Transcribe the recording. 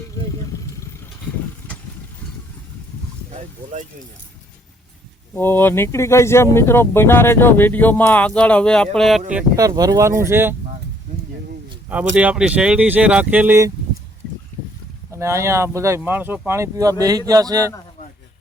તો નીકળી ગઈ છે મિત્રો, બના રહેજો વિડીયોમાં આગળ. હવે આપણે ટ્રેક્ટર ભરવાનું છે. આ બધી આપણી શેરડી છે રાખેલી અને અહીંયા બધા માણસો પાણી પીવા બેસી ગયા છે.